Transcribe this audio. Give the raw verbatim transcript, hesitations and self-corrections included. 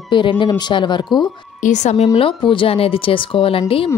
రెండు నిమిషాల వరకు ఈ సమయంలో పూజ అనేది చేసుకోవాలండి.